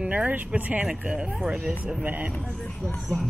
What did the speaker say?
Nourish Botanica for this event.